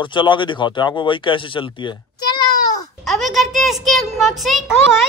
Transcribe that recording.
और चला के दिखाते हैं आपको भाई कैसे चलती है। चलो अभी करते हैं इसकी अनबॉक्सिंग। ओ भाई।